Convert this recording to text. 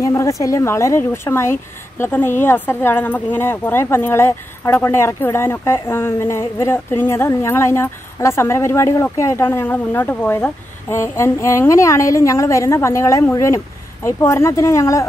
വന്യമൃഗശല്യം വളരെ രൂക്ഷമായി നിൽക്കുന്ന ഈ അവസരത്തിലാണ് നമുക്കിങ്ങനെ കുറേ പന്നികളെ അവിടെ കൊണ്ട് ഇറക്കി വിടാനൊക്കെ പിന്നെ ഇവർ തുനിഞ്ഞത്. ഞങ്ങളതിനുള്ള സമരപരിപാടികളൊക്കെ ആയിട്ടാണ് ഞങ്ങൾ മുന്നോട്ട് പോയത്. എങ്ങനെയാണേലും ഞങ്ങൾ വരുന്ന പന്നികളെ മുഴുവനും ഇപ്പോൾ ഒരെണ്ണത്തിന് ഞങ്ങൾ